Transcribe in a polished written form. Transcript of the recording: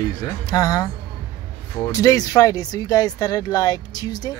Eh? Uh-huh. Today is Friday, so you guys started like Tuesday?